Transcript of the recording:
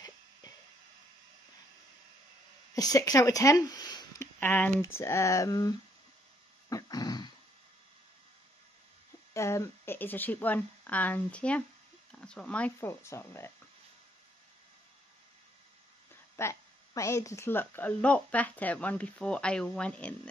A 6 out of 10, and it is a cheap one, and yeah, that's what my thoughts are of it. But my hair does look a lot better when before I went in.